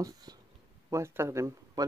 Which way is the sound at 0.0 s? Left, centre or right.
Centre.